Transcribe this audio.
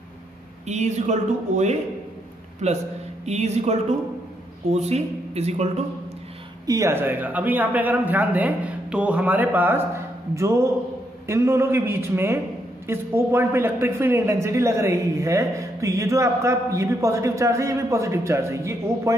E is equal to OA plus E is equal to OC is equal to E आ जाएगा। अभी यहाँ पे अगर हम ध्यान दें तो हमारे पास जो इन दोनों के बीच में इस O point पे electric field intensity लग रही है, तो ये जो आपका ये भी पॉजिटिव चार्ज है, ये भी पॉजिटिव चार्ज है, ये O point.